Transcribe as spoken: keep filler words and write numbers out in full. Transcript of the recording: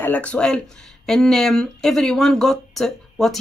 لك سؤال ان everyone got what.